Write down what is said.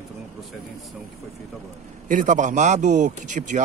Entrou no processo de rendição que foi feito agora. Ele estava armado? Que tipo de